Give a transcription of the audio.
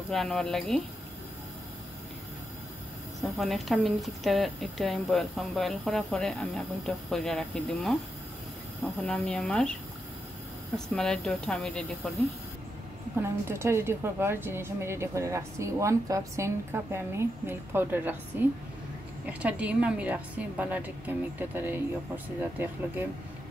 রানবার লাগি। এখন একটা মিনিট একটা আমি বয়েল করম। বয়েল করার পরে আমি আগুনটা অফ করিয়া রাখি দিমু। এখন আমি আমার রসমালাই ডোটা আমি রেডি করি। এখন আমি ডোটা রেডি করবার জিনিস আমি রেডি করে রাখছি। 1 কাপ, সেম কাপে আমি মিল্ক পাউডার রাখছি, একটা ডিম আমি রাখছি, বালা দেখে আমি একটা তারে ইয়ে করছি যাতে একলগে।